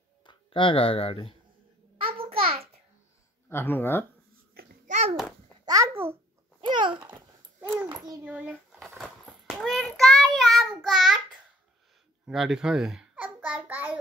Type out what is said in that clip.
कहाँ गयो गाडी? आफ्नो घर। गाडी खै?